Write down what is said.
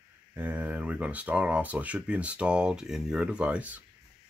And we're going to start off, so it should be installed in your device.